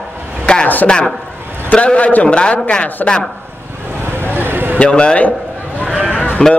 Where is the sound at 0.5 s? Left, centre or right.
Left.